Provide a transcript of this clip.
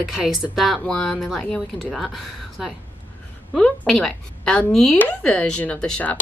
The case of that one, they're like, yeah, we can do that. I was like, Anyway, our new version of the Sharp.